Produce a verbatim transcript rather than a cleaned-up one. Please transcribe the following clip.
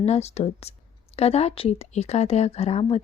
नसतोच. कदाचित एखाद्या घरामध्ये.